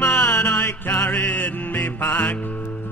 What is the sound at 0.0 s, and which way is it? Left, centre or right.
Music, left.